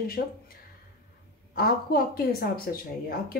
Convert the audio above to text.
आपको आपके हिसाब से चाहिए, आपके।